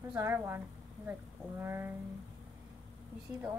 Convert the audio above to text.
Where's our one? He's like orange. You see the